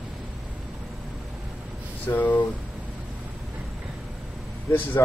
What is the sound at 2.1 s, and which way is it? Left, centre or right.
Speech, left.